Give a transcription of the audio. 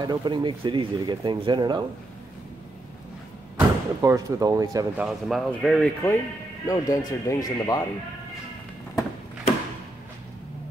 Opening makes it easy to get things in and out. And of course, with only 7,000 miles, very clean, no dents or dings in the body.